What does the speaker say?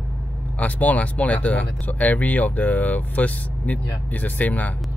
Small letter. Small letter. So every of the first need is the same lah.